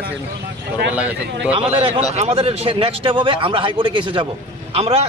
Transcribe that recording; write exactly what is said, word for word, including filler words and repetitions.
আমাদের এখন আমাদের নেক্সট স্টেপ হবে, আমরা হাইকোর্টে কেসে যাব। আমরা।